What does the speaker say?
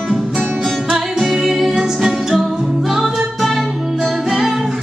Hay días que todo depende de.